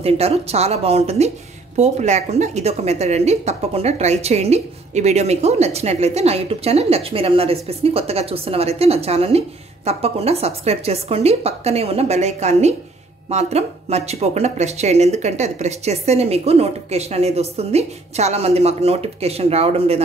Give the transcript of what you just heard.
తింటారు, చాలా బాగుంటుంది. పోపు లేకుండా ఇదొక మెథడ్ అండి, తప్పకుండా ట్రై చేయండి. ఈ వీడియో మీకు నచ్చినట్లయితే నా యూట్యూబ్ ఛానల్ లక్ష్మీ రమణ రెసిపీస్ని కొత్తగా చూస్తున్న వారైతే నా ఛానల్ని తప్పకుండా సబ్స్క్రైబ్ చేసుకోండి. పక్కనే ఉన్న బెల్ ఐకాన్ని మాత్రం మర్చిపోకుండా ప్రెస్ చేయండి, ఎందుకంటే అది ప్రెస్ చేస్తేనే మీకు నోటిఫికేషన్ అనేది వస్తుంది. చాలామంది మాకు నోటిఫికేషన్ రావడం లేదు.